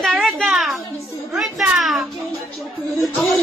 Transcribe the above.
Rita, Rita.